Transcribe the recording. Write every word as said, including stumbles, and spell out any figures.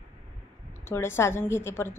थोडं साजून घेते परत.